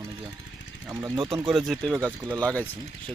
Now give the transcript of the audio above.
যে আমরা নতুন করে যে পেঁপে গাছগুলো লাগাইছি।